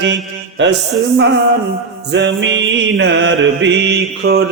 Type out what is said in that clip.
আসমান জমিন আর বৃক্ষরাজি।